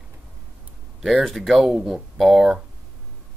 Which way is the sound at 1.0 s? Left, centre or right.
Centre.